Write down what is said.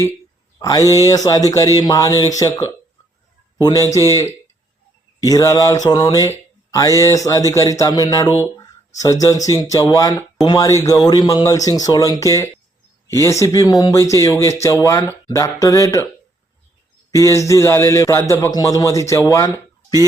IAS अधिकारी महानिरीक्षक पुण्याचे हिरालाल सोनवणे, IAS अधिकारी तामिळनाडू सज्जन सिंग चव्हाण, कुमारी गौरी मंगलसिंग सोलंके, ACP मुंबईचे योगेश चव्हाण, डॉक्टरेट PhD झालेले प्राध्यापक मधुमती चव्हाण.